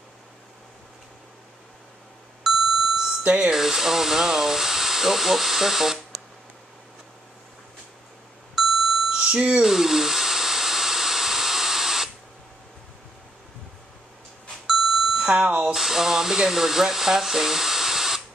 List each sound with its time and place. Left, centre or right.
2.4 s beep: centre
3.3 s speech: centre
3.5 s speech: centre
8.5 s a sound: centre
9.1 s smoke detector: right
9.7 s a sound: centre
14.7 s doorbell: centre
15.7 s speech: centre